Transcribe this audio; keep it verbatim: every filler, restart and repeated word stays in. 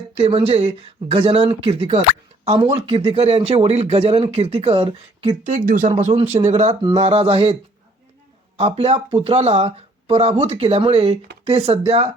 ते म्हणजे गजानन कीर्तिकर. अमोल कीर्तिकर यांचे वडील गजानन कीर्तिकर कित्येक दिवसांपासून शिंदेगटात नाराज आहेत. आपल्या पुत्राला पराभूत केल्यामुळे ते सध्या.